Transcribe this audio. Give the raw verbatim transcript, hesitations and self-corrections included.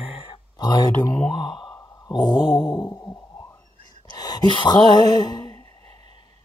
Près de moi, rose et fraîche.